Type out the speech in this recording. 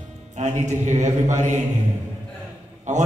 I need to hear everybody in here. I want